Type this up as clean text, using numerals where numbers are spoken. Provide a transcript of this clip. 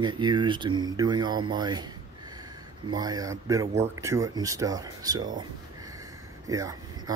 It used and doing all my bit of work to it and stuff. So yeah.